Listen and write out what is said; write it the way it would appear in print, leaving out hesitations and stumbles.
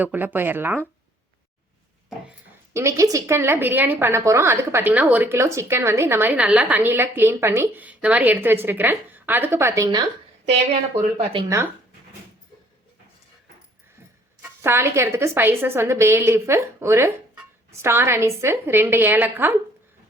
வீடியோக்குள்ளே போயிடலாம். இன்றைக்கி சிக்கனில் பிரியாணி பண்ண போகிறோம். அதுக்கு பார்த்தீங்கன்னா 1 கிலோ சிக்கன் வந்து இந்த மாதிரி நல்லா தண்ணியில் க்ளீன் பண்ணி இந்த மாதிரி எடுத்து வச்சிருக்கிறேன். அதுக்கு பார்த்தீங்கன்னா தேவையான பொருள் பார்த்தீங்கன்னா தாளிக்கிறதுக்கு ஸ்பைசஸ் வந்து பே லீஃபு, ஒரு ஸ்டார் அனிஸு, 2 ஏலக்காய்,